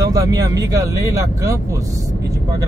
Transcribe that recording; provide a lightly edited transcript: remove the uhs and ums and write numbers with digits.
Da minha amiga Leila Campos, pediu para